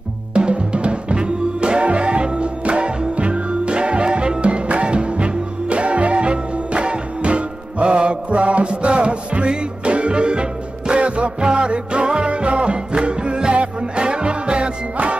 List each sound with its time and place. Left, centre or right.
0.3 s music: right